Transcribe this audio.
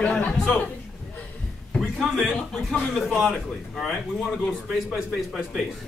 So we come in methodically, all right? We want to go space by space by space.